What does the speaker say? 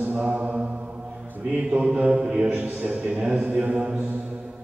Slavą, Vytautą prieš 7 dienas.